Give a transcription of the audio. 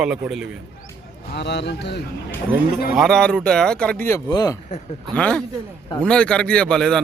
వాళ్ళ కోడలు ఇవి? రెండు ఆరు ఆరు ఉంటాయా? కరెక్ట్ చెప్పు. ఆ? ఉన్నది కరెక్ట్ చెప్పాలి. లేదా?